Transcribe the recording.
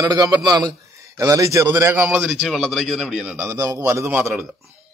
എടുക്കാൻ പറ്റുന്നതാണ്. എന്നാലും ഈ ചെറുതിനെയൊക്കെ നമ്മൾ തിരിച്ച് വെള്ളത്തിലേക്ക് തന്നെ പിടിക്കാനുണ്ട്. എന്നിട്ട് നമുക്ക് വലുത് മാത്രം എടുക്കാം.